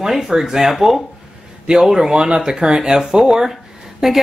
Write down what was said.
For example, the older one, not the current F4, then